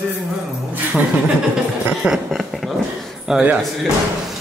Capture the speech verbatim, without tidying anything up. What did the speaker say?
Uh, ja.